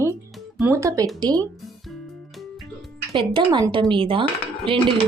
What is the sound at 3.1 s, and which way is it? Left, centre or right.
Speech, centre.